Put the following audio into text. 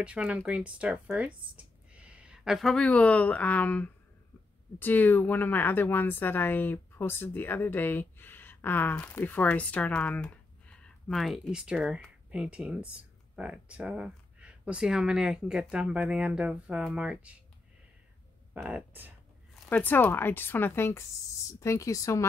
Which one I'm going to start first. I probably will do one of my other ones that I posted the other day before I start on my Easter paintings. But we'll see how many I can get done by the end of March. But so I just want to thank you so much.